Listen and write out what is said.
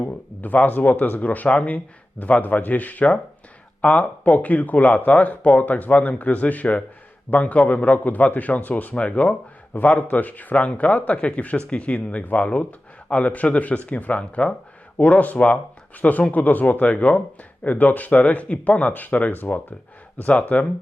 2 zł z groszami, 2,20, a po kilku latach, po tak zwanym kryzysie bankowym roku 2008, wartość franka, tak jak i wszystkich innych walut, ale przede wszystkim franka, urosła w stosunku do złotego do 4 i ponad 4 zł. Zatem